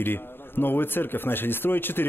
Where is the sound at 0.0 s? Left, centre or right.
Left.